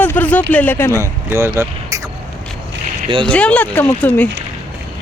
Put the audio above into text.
दिवसभर झोपलेले का नाही? दिवसभर. जेवलात का मग तुम्ही?